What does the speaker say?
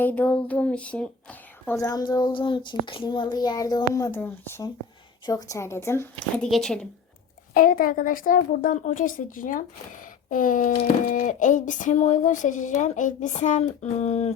Evde olduğum için, odamda olduğum için, klimalı yerde olmadığım için çok terledim. Hadi geçelim. Evet arkadaşlar, buradan oje seçeceğim. Elbiseme uygun seçeceğim. Elbisem